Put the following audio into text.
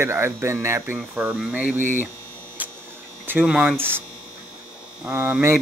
I've been knapping for maybe 2 months, maybe.